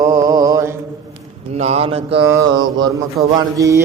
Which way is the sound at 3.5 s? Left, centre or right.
Right.